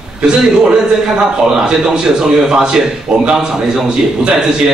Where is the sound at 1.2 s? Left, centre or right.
Centre.